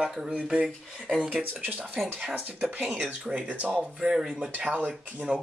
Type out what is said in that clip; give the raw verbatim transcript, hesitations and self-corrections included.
Really big, and he gets just a fantastic, the paint is great. It's all very metallic, you know,